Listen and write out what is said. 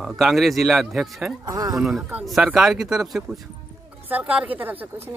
कांग्रेस जिला अध्यक्ष हैं। हाँ, उन्होंने सरकार की तरफ से कुछ? सरकार की तरफ से कुछ नहीं।